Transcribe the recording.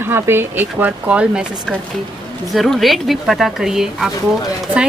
यहाँ पे एक बार कॉल मैसेज करके ज़रूर रेट भी पता करिए, आपको सारे।